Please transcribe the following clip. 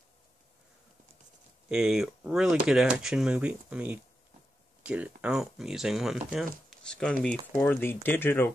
A really good action movie. Let me get it out. I'm using one hand. It's going to be for the digital.